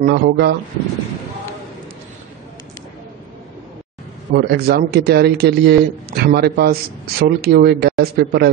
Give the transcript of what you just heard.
होगा। और एग्ज़ाम की तैयारी के लिए हमारे पास सोल्व किए हुए गैस पेपर।